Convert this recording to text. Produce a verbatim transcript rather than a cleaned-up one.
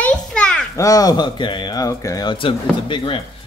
Oh, okay. Okay. Oh, it's a it's a big ramp.